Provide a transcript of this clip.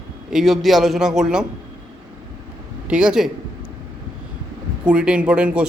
এই অবধি আলোচনা করলাম, ঠিক আছে? 20টা ইম্পর্টেন্ট।